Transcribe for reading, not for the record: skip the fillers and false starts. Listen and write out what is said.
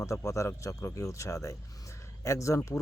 মতো প্রতারক চক্রকে উৎসাহ দেয়। একজন।